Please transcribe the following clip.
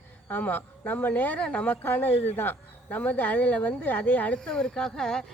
ஆமாம், நம்ம நேரம் நமக்கான இதுதான். நமது அதில் வந்து அதை அடுத்தவருக்காக.